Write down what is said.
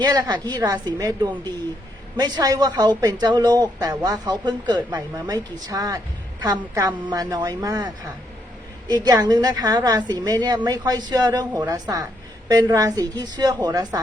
เนี่ยแหละค่ะที่ราศีเมษดวงดี ไม่ใช่ว่าเขาเป็นเจ้าโลก แต่ว่าเขาเพิ่งเกิดใหม่มาไม่กี่ชาติทำกรรมมาน้อยมากค่ะ อีกอย่างหนึ่งนะคะ ราศีเมษเนี่ยไม่ค่อยเชื่อเรื่องโหราศาสตร์ เป็นราศีที่เชื่อโหราศาสตร์